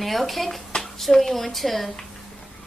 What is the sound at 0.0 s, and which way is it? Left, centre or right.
A woman's voice, centre.